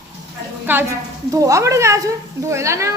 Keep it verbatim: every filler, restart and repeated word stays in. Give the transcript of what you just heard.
કાજુ ધોવા પડે ગાજર, ધોયેલા ના.